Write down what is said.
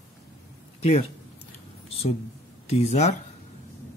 Clear? So these are